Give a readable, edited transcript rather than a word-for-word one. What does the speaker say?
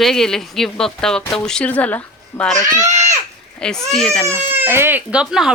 गेले गिफ्ट बघता बघता, उशीर झाला. 12ची ST आहे त्यांना. ए गप ना.